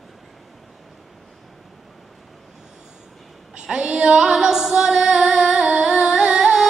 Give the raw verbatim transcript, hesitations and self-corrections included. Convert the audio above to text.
Hayya 'ala salah.